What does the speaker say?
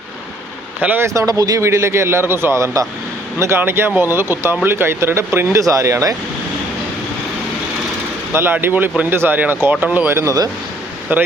Hello guys, നമ്മുടെ പുതിയ വീഡിയോയിലേക്ക് എല്ലാവർക്കും സ്വാഗതം കേട്ടോ. ഇന്ന് കാണിക്കാൻ പോകുന്നത് കുത്താമ്പുള്ളി കൈത്തറിയുടെ പ്രിന്റ് സാരിയാണേ. നല്ല അടിപൊളി പ്രിന്റ് സാരിയാണ്, കോട്ടണിൽ വരുന്നത്.